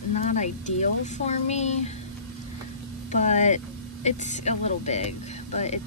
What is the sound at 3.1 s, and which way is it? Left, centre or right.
Speech, left.